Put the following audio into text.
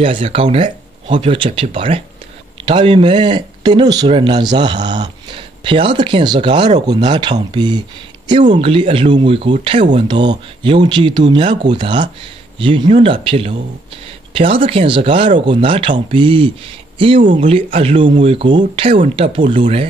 ရစရာကောင်းတဲ့ဟောပြောချက်ဖြစ်ပါတယ်။ဒါပေမဲ့သင်တို့ဆိုတဲ့နာမ်စားဟာဘုရားသခင်စကားတော်ကိုနားထောင်ပြီးဧဝံဂေလိအလှူငွေကိုထည့်ဝင်သောယုံကြည်သူများကိုသာရည်ညွှန်းတာဖြစ်လို့ဘုရားသခင်စကားတော်ကိုနားထောင်ပြီးဧဝံဂေလိအလှူငွေကိုထည့်ဝင်တတ်ဖို့လိုတယ်။